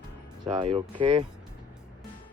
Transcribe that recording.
자, 이렇게.